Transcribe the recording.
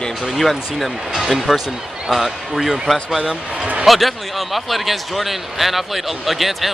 Games. I mean, you hadn't seen them in person. Were you impressed by them? Oh, definitely. I played against Jordan, and I played against and